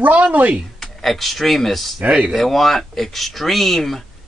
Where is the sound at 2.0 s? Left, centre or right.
Right.